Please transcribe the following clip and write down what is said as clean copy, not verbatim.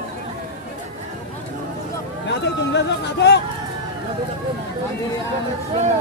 Na·tok dongjajok, na·tok.